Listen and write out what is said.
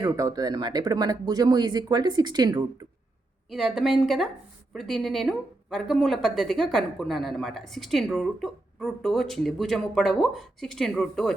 Route అవుతుంది అనమాట. ఇప్పుడు మనకు భుజము is equal to 16 √2. ఇది అర్థమైంది కదా. ఇప్పుడు దీన్ని నేను వర్గమూల పద్ధతిగా కనుక్కున్నాను అనమాట. 16 √2 వచ్చింది. భుజము పొడవు 16 √2.